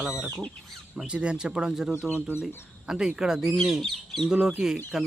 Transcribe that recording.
వరకు మంచిది అని చెప్పడం జరుగుతూ ఉంటుంది. అంటే ఇక్కడ దీన్ని ఇందులోకి.